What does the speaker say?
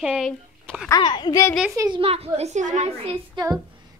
Okay. This is my sister.